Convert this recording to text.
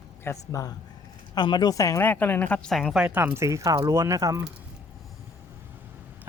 แคสบาร์ มาดูแสงแรกกันเลยนะครับ แสงไฟต่ำสีขาวล้วนนะครับ